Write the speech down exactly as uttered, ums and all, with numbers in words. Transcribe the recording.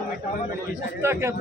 पुस्तक।